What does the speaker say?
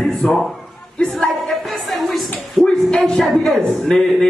Hizo It's like a person who is HIV AIDS. Ni.